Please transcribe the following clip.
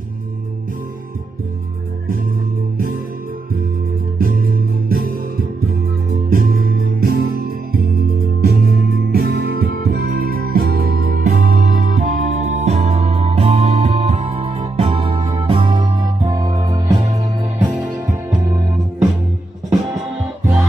(no speech)